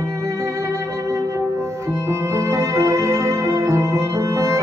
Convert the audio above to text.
(no speech)